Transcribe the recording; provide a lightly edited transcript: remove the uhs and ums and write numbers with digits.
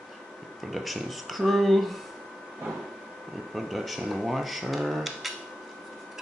Reproduction screw, reproduction washer.